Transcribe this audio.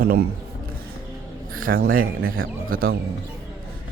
นม ครั้งแรกนะครับ ก็ต้อง